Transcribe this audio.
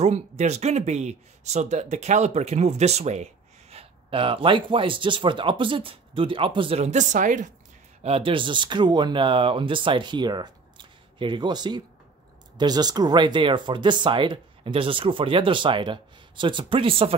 Room there's going to be so that the caliper can move this way. Likewise, just for the opposite, do the opposite on this side. There's a screw on this side here. Here you go, see? There's a screw right there for this side, and there's a screw for the other side. So it's a pretty